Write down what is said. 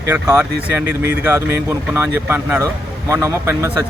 ఇక్కడ కారు తీసేయండి, ఇది మీది కాదు, మేము కొనుక్కున్నాం అని చెప్పి అంటున్నాడు. మొన్న 10 మంది.